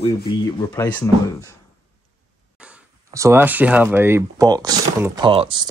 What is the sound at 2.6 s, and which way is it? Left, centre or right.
Speech, centre.